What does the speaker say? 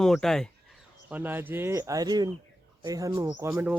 મોટા. અને આજે આર્યું એ હનું કોમેન્ટમાં.